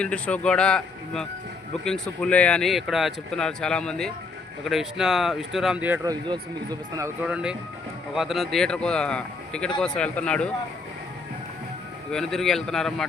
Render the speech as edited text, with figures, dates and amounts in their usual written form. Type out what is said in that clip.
Show కూడా bookings full అయ్యాయని ఇక్కడ చెప్తున్నారు చాలామంది. ఇక్కడ విష్ణురామ్ థియేటర్ విజువల్స్ మీకు చూపిస్తున్నారు చూడండి. ఒక అతను థియేటర్ టికెట్ కోసం వెళ్తున్నాడు, వెనుతిరిగి వెళ్తున్నారు అన్నమాట.